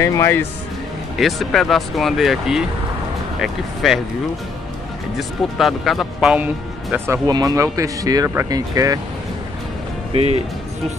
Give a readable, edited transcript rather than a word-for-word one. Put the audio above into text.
Mas esse pedaço que eu andei aqui é que ferve, viu? É disputado cada palmo dessa rua Manuel Teixeira para quem quer ter sucesso.